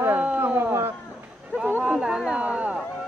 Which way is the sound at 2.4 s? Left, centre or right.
Centre.